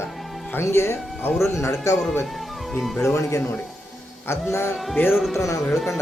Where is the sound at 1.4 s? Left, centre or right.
Left.